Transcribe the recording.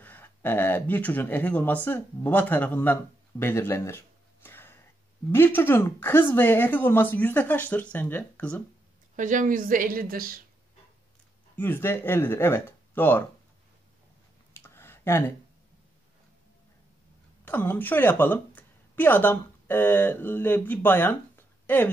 Bir çocuğun erkek olması baba tarafından belirlenir. Bir çocuğun kız veya erkek olması yüzde kaçtır sence kızım? Hocam %50'dir. %50'dir. Evet, doğru. Yani tamam, şöyle yapalım. Bir adam ile bir bayan evli.